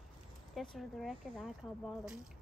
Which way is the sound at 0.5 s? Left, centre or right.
Centre.